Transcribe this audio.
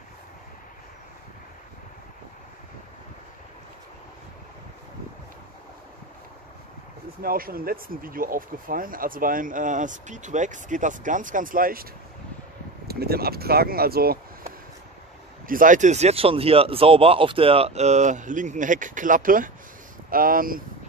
Das ist mir auch schon im letzten Video aufgefallen. Also beim Speedwax geht das ganz, ganz leicht mit dem Abtragen. Also die Seite ist jetzt schon hier sauber auf der linken Heckklappe.